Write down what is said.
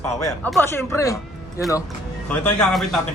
Power. Aba, syempre. You know. So ito yung kakabit natin.